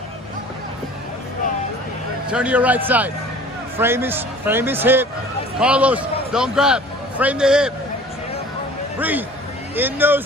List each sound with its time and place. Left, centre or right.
2.3 s a man's voice: centre
9.8 s speech: centre